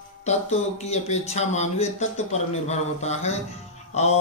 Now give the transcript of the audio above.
तत्व की अपेक्षा मानवीय तत्व पर निर्भर होता है। और।